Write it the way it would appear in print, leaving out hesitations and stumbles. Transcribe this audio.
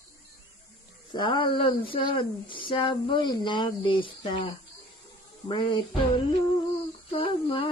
Sa lungsod sa Buena Vista, may tulo ka.